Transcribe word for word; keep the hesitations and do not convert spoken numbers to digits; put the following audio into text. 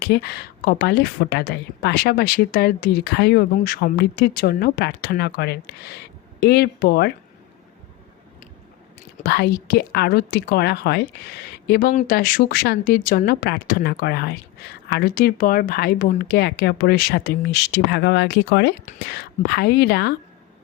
কপালে ফোঁটা দেয়, পাশাপাশি তার দীর্ঘায়ু এবং সমৃদ্ধির জন্য প্রার্থনা করেন। এরপর ভাইকে আরতি করা হয় এবং তার সুখ শান্তির জন্য প্রার্থনা করা হয়। আরতির পর ভাই বোনকে একে অপরের সাথে মিষ্টি ভাগাভাগি করে। ভাইরা।